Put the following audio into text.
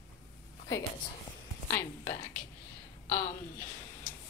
Okay guys, I am back.